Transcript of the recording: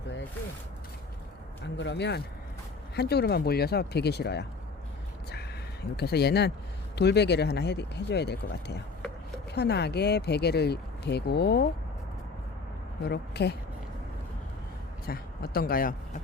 줘야지. 안 그러면 한쪽으로만 몰려서 베개 싫어요. 자, 이렇게 해서 얘는 돌베개를 하나 해줘야 될 것 같아요. 편하게 베개를 베고 요렇게. 자, 어떤가요?